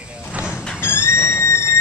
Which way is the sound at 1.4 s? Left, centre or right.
Left.